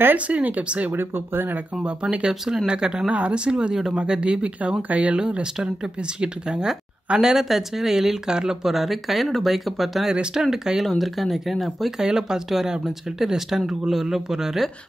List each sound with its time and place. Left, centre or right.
0.3 s speech: right
0.9 s speech: right
1.8 s speech: right
3.1 s speech: right
5.2 s speech: right
7.2 s speech: centre
10.9 s speech: centre
12.0 s speech: centre